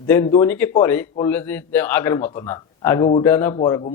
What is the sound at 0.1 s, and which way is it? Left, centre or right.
Speech, centre.